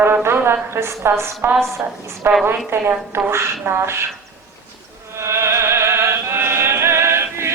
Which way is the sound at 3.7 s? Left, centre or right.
Right.